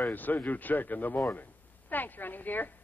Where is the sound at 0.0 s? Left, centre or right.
Left.